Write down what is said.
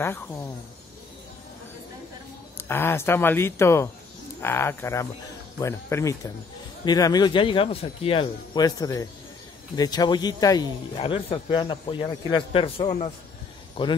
Carajo. Ah, está malito. Ah, caramba. Bueno, permítanme. Miren, amigos, ya llegamos aquí al puesto de Chaboyita y a ver si nos puedan apoyar aquí las personas con un